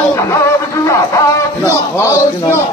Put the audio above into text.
জিন্দাবাদ।